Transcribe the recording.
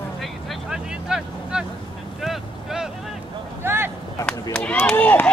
Not going to be able to.